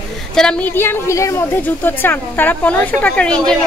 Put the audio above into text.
যারা মিডিয়াম হিলের মধ্যে জুতো চান তারা 1500 টাকা রেঞ্জের।